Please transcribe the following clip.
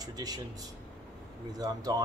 Traditions with